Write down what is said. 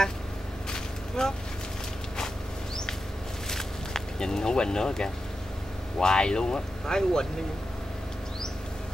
Nhìn Hữu Bình nữa kìa. Hoài luôn á. Phải Hữu Quỳnh đi.